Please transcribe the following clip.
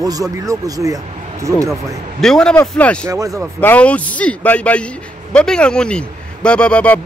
Ozwa biloko ezoya, tozotravaille. De wana baflash. Wana eza baflash. Baozi babenga yango nini?